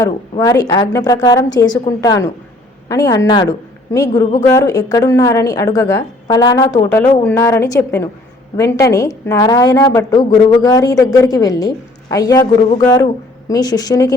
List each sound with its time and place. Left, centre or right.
0.0 s a woman's voice: centre